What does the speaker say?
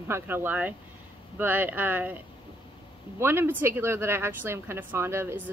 I'm not gonna lie. But one in particular that I actually am kind of fond of is